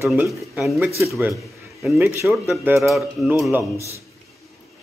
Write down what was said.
Buttermilk and mix it well and make sure that there are no lumps.